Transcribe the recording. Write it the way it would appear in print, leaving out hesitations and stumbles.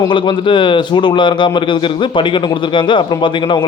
உங்களுக்கு வந்துட்டு சூடு உள்ளே இறங்காமல் இருக்கிறதுக்கு இருக்குது. படிக்கட்டும் கொடுத்துருக்காங்க. அப்புறம் பார்த்தீங்கன்னா.